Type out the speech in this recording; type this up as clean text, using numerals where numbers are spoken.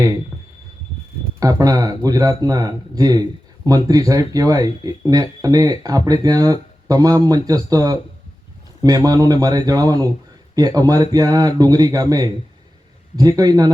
આપણા ગુજરાતના જે મંત્રી સાહેબ કહેવાય ને, અને આપણે ત્યાં તમામ મંચસ્થ મહેમાનોને મારે જણાવવાનું કે અમારે ત્યાં ડુંગરી ગામે જે કંઈ નાના